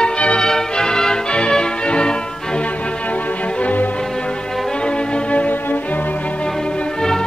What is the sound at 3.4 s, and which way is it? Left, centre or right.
Music, left.